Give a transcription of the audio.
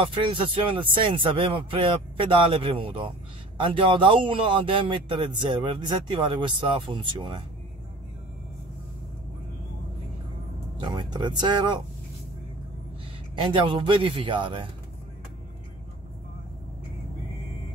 Freno di stazionamento senza pedale premuto. Andiamo da 1, andiamo a mettere 0 per disattivare questa funzione. Andiamo a mettere 0 e andiamo su verificare.